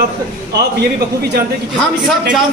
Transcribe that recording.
आप ये भी बखूबी जानते हैं कि हम सब जानते।